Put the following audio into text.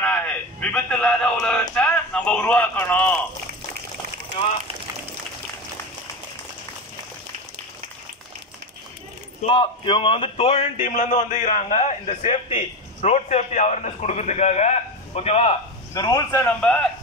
விபத்து இல்லாத உலகத்தை நம்ம உருவாக்கணும். ஓகேவா? ஸோ இவங்க வந்து தோழன் டீம்ல இருந்து வந்துக்கிறாங்க இந்த safety, road safety awareness கொடுக்கறதுக்காக. ஓகேவா? இந்த ரூல்ஸை நம்ம